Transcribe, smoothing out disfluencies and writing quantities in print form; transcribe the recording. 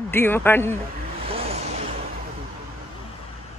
Demand.